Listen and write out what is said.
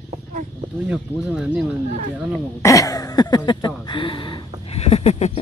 Tôi nhập bố rồi mà nên mà để cái nó mà.